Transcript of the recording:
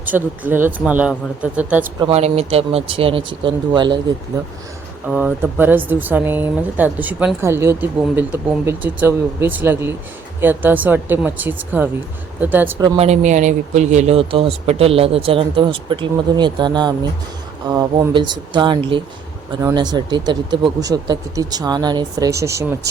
स्वच्छ धुतलेलंच मला आवडतं. तर त्याचप्रमाणे मी त्या मच्छी आणि चिकन धुवायला घेतलं. तर बऱ्याच दिवसांनी, म्हणजे त्या दिवशी पण खाल्ली होती बोंबील, तर बोंबीलची चव एवढीच लागली की आता असं वाटते मच्छीच खावी. तर त्याचप्रमाणे मी आणि विपुल गेलो होतो हॉस्पिटलला. त्याच्यानंतर हॉस्पिटलमधून येताना आम्ही बोंबीलसुद्धा आणली बनवण्यासाठी. तर इथे बघू शकता किती छान आणि फ्रेश अशी मच्छी.